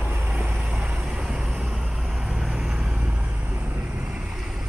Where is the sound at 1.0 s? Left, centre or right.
Centre; by 4.3 s right.